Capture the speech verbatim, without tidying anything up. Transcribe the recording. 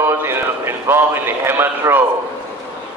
Those involved in the hammer throw.